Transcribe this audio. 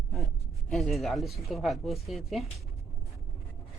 এই যে আলু সিদ্ধ ভাত বসিয়েছি।